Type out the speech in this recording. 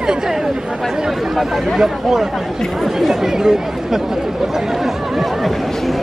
Regarde trop là quand tu fais le boulot.